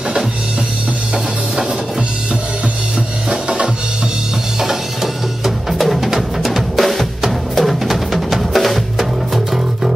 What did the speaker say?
(no speech)